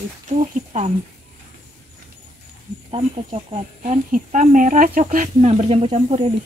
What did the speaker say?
Itu hitam, hitam kecoklatan, hitam, merah, coklat. Nah, bercampur-campur ya di.